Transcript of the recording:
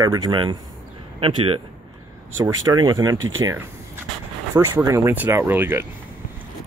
Garbage men emptied it. So we're starting with an empty can. First, we're going to rinse it out really good.